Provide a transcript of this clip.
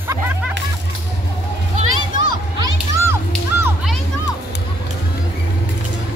No, I know! I know! No, I know!